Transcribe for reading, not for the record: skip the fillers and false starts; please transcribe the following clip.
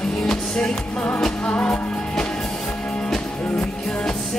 You take my heart, reconsider.